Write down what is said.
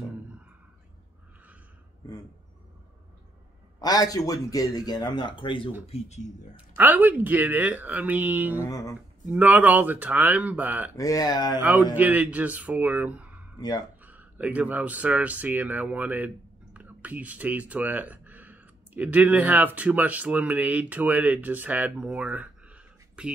I actually wouldn't get it again. I'm not crazy over peach either. I would get it. I mean, not all the time, but yeah, I would get it just for, yeah. Like if I was thirsty and I wanted peach taste to it. It didn't have too much lemonade to it. It just had more peach.